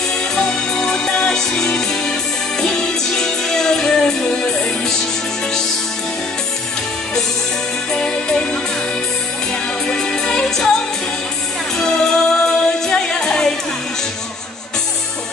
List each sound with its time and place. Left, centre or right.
0.5 s music: centre
3.2 s music: centre
7.9 s music: centre
9.8 s music: centre
11.8 s music: centre